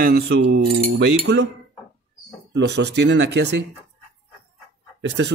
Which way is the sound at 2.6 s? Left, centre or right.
Right.